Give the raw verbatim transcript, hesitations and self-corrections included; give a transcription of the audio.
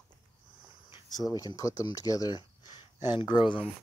so that we can put them together and grow them.